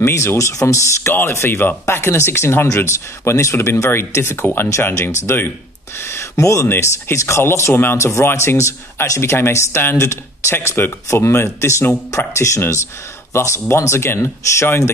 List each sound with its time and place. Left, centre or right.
0.0 s speech: left
1.1 s speech: left